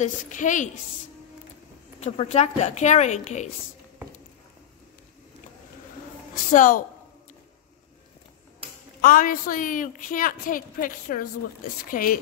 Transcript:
This case to protect the carrying case. So obviously you can't take pictures with this case.